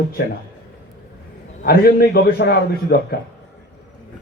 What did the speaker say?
হচ্ছে না। আর এই জন্যই গবেষণা আরো বেশি দরকার।